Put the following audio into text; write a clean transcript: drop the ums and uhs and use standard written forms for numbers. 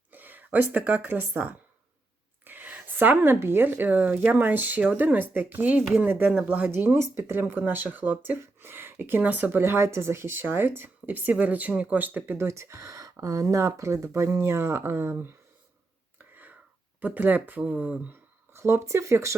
Ось така краса. Сам набір, я маю ще один ось такий, він йде на благодійність, підтримку наших хлопців, які нас оберігають і захищають. І всі виручені кошти підуть на придбання потреб хлопців. Якщо